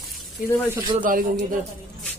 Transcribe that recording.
इधर वाली सबको तो डाल ही दूंगी इधर।